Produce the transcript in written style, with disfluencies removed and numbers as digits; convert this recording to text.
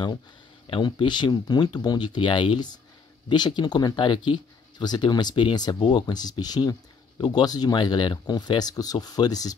É um peixe muito bom de criar eles. Deixa aqui no comentário aqui se você teve uma experiência boa com esses peixinhos. Eu gosto demais, galera. Confesso que eu sou fã desses.